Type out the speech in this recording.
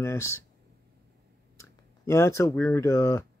This. Yeah, it's a weird